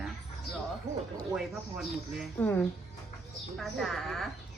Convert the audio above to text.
เหรอ พูดอวยพระพรหมดเลย อืม ป้าจ๋า